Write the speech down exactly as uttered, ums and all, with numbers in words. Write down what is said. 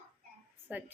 Such.